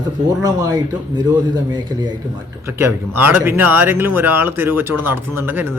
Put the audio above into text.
അത് പൂർണ്ണമായിട്ടും നിരോധിത മേഖലയായിട്ട് മാറ്റും, പ്രഖ്യാപിക്കും. ആടെ പിന്നെ ആരെങ്കിലും ഒരാൾ തെരുവ് കച്ചവടം നടത്തുന്നുണ്ടെങ്കിൽ.